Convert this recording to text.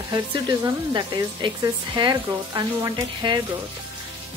Hirsutism, that is excess hair growth, unwanted hair growth.